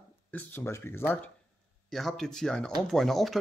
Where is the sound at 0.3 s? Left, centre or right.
Left.